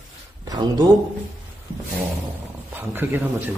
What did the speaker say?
방도 방 크기를 한번 재볼게요.